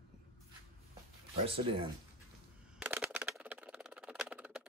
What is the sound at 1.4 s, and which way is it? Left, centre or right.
Speech, centre.